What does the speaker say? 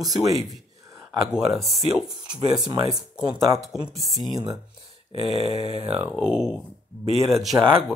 Seawave. Agora, se eu tivesse mais contato com piscina ou beira de água,